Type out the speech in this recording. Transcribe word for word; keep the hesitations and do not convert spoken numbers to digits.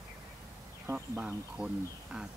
เพราะบางคนอาจ